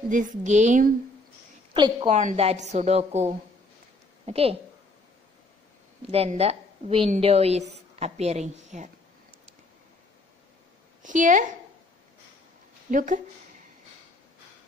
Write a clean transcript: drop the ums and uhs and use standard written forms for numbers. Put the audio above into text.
This game, click on that Sudoku. Okay, then the window is appearing here. Here, look.